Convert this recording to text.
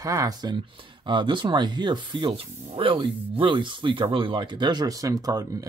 Past, and this one right here feels really, really sleek. I really like it. There's your SIM card and